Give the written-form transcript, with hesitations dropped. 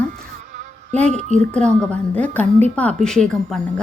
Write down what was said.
இருக்கிறவங்க வந்து கண்டிப்பாக அபிஷேகம் பண்ணுங்கள்.